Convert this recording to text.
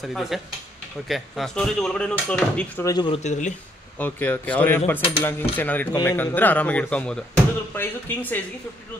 Sir ಇದಕ್ಕೆ? Okay. Storage ಒಳಗಡೆ storage, deep storage ಬರುತ್ತೆ ಇದರಲ್ಲಿ. ಓಕೆ, ಅವ್ರ ಪರ್ಸನಲ್ ಬಿಲಾಂಗಿಂಗ್ಸ್ ಏನಾದ್ರು ಇಟ್ಕೊಬೇಕಂದ್ರೆ ಆರಾಮಾಗಿ ಇಟ್ಕೊಬೋದು. ಇದ್ರ ಪ್ರೈಸು ಕಿಂಗ್ ಸೈಜ್ಗೆ 52.